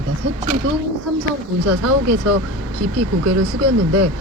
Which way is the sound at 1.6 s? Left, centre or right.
Right.